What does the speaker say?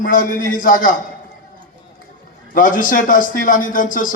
मिळालेली ही जागा राजू शेठ असतील आणि त्यांचं.